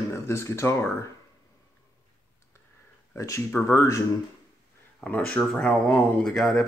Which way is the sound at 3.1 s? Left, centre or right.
Left.